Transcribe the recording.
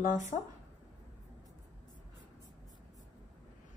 بلاصة.